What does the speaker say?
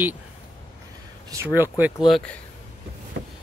Just a real quick look.